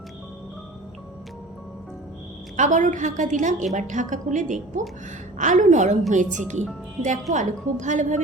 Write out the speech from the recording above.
আবারও ঢাকা দিলাম। এবার ঢাকা খুলে দেখব আলু নরম হয়েছে কি। দেখো আলু খুব ভালোভাবে